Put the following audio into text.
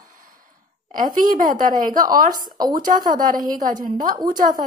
ऐसे ही बहता रहेगा और ऊंचा सदा रहेगा झंडा, ऊंचा।